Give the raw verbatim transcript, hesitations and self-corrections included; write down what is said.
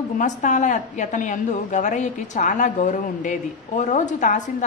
గుమస్తాల యతనియందు గవరయ్యకి చాలా గౌరవం ఉండేది. ఓ రోజు తహసీల్దారు.